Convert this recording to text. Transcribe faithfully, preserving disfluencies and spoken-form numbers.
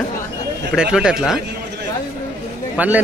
ఇప్పుడు ఎట్లుంటే అట్లా పనులు.